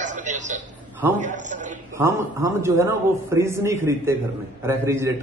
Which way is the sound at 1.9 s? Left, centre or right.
Centre.